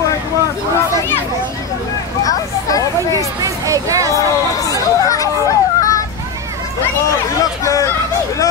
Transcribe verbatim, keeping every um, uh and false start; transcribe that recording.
Come on, come on. Open your space, hey girl. So hot, so hot. Relax, Blake. Relax.